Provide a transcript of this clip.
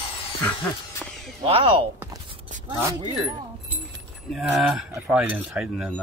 Wow. Huh? Weird. Yeah, I probably didn't tighten them.